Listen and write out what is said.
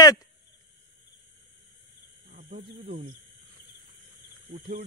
ଆବାଜ ବି ଦଉନି। ଉଠେ।